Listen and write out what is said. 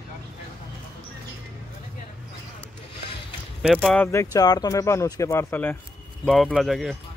मेरे पास देख 4 तो मेरे पास अनुज के पार्सल हैं बाबा प्लाजा के।